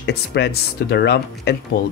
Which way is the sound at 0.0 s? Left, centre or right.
Left.